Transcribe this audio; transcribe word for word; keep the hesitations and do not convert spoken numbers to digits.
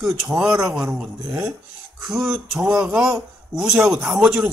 그 정화라고 하는 건데, 그 정화가 우세하고 나머지는.